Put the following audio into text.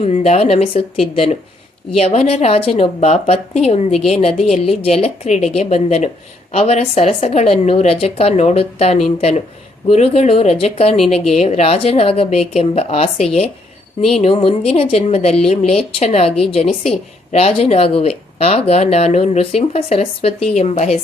ನಮಿಸುತ್ತಿದ್ದನು. ಯವನ ರಾಜನೊಬ್ಬ ಪತ್ನಿಯೊಂದಿಗೆ ನದಿಯಲ್ಲಿ ಜಲಕ್ರೀಡೆಗೆ ಬಂದನು. ಅವರ ಸರಸಗಳನ್ನು ರಜಕ ನೋಡುತ್ತಾ ನಿಂತನು. ಗುರುಗಳು, ರಜಕ, ನಿನಗೆ ರಾಜನಾಗಬೇಕೆಂಬ ಆಸೆಯೇ? ನೀನು ಮುಂದಿನ ಜನ್ಮದಲ್ಲಿ ಮ್ಲೇಚ್ಛನಾಗಿ ಜನಿಸಿ ರಾಜನಾಗುವೆ. ಆಗ ನಾನು ನೃಸಿಂಹ ಸರಸ್ವತಿ ಎಂಬ.